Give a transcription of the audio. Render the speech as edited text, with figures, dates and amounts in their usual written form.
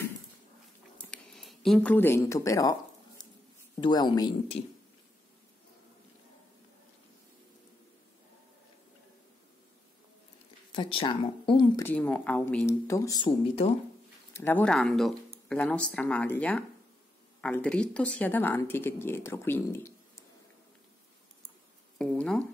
includendo però due aumenti. Facciamo un primo aumento subito lavorando la nostra maglia al dritto sia davanti che dietro, quindi 1.